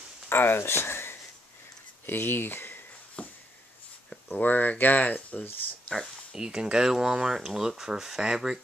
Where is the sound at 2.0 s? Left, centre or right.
Left.